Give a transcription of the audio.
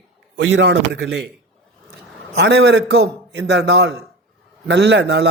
உயிரானவர்களே, அனைவருக்கும் இந்த நாள் நல்ல நாளாக.